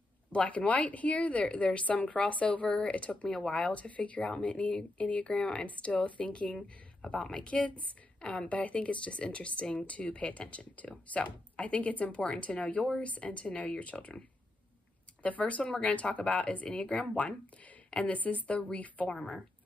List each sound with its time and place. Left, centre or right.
0.3 s a woman's voice: left
3.3 s speech: centre
3.6 s a woman's voice: left
5.8 s a woman's voice: left
15.2 s a woman's voice: left
17.9 s a woman's voice: left